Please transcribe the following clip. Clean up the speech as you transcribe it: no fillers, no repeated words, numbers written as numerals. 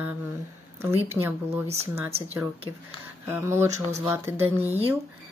Липня було 18 років. Молодшого звати Даніїл.